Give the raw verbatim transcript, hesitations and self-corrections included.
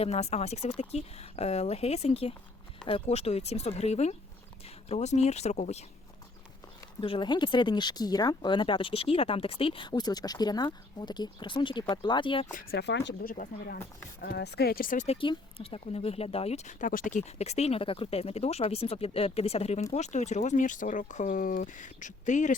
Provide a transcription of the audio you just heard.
У нас асікси ось такі, е, легесенькі, е, коштують сімсот гривень, розмір сороковий. Дуже легенький, всередині шкіра, е, на п'яточки шкіра, там текстиль, устілочка шкіряна, отакі красунчики, під плаття, сарафанчик, дуже класний варіант. Е, Скетчерси ось такі, ось так вони виглядають. Також такі текстильні, така крутезна підошва, вісімсот п'ятдесят гривень коштують, розмір сорок чотири.